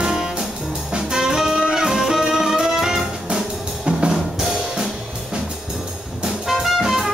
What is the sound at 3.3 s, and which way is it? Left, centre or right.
Drum, right.